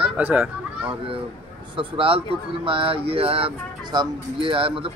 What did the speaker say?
अच्छा। और ससुराल तो फिल्म आया, ये आया, सब ये आया, मतलब।